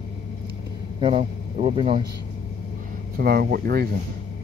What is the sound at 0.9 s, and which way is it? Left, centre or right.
A man's voice, right.